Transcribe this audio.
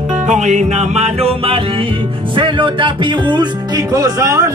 Kan ena manomali, se lor tapi rouz ki koz ar